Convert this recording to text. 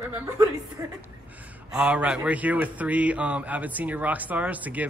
Remember what I said. All right, we're here with three AVID Senior Rock Stars to give